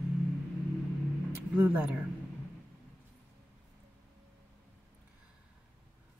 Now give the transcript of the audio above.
Blue Letter.